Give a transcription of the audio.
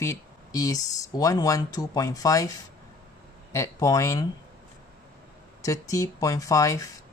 Speed is 112.5 at point 30.5.